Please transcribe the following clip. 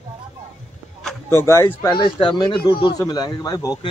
तो गाइस पहले स्टेप में इन्हें दूर दूर से मिलाएंगे कि भाई भौंके।